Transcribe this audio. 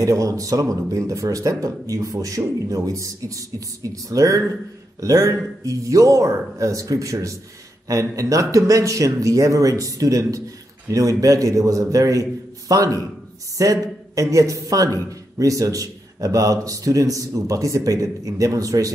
Later on, Solomon, who built the first temple. You for sure, you know, it's learn your scriptures, and not to mention the average student. You know, in Berkeley there was a very funny, sad and yet funny research about students who participated in demonstrations.